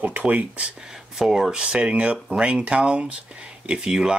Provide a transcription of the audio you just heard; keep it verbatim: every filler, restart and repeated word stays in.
Tweaks for setting up ringtones. If you like.